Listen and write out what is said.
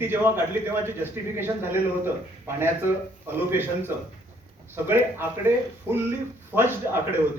जेव्हा काढली तेव्हा जे जस्टिफिकेशन झालेलं होतं पाण्याचं अलोकेशनचं, सगळे आकडे फुल्ली फज्ड आकडे होते.